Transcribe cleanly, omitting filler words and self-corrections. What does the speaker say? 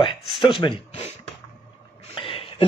86.